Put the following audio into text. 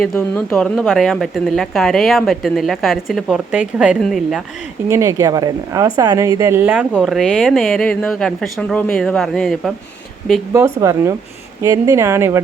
ഇതൊന്നും തുറന്നു പറയാൻ പറ്റുന്നില്ല, കരയാൻ പറ്റുന്നില്ല, കരച്ചിൽ പുറത്തേക്ക് വരുന്നില്ല, ഇങ്ങനെയൊക്കെയാണ് പറയുന്നത്. അവസാനം ഇതെല്ലാം കുറേ നേരം ഇരുന്ന് കൺഫെഷൻ റൂമിൽ ഇരുന്ന് പറഞ്ഞു കഴിഞ്ഞപ്പം ബിഗ് ബോസ് പറഞ്ഞു, എന്തിനാണ് ഇവിടെ